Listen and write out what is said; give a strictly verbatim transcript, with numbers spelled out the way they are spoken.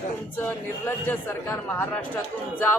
तुमचं निर्लज्ज सरकार महाराष्ट्रातून जावं.